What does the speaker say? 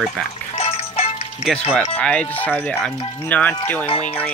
Right back. Guess what? I decided I'm not doing Wingeria.